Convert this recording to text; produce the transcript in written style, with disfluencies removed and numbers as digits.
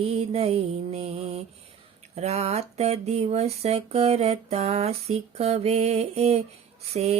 દઈને. રાત દિવસ કરતા શીખવે એ.